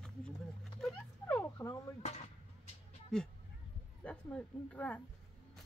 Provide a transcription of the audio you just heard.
برو خرام. بیا. دست من رند.